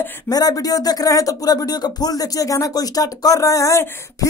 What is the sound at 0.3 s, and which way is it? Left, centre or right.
Speech, left.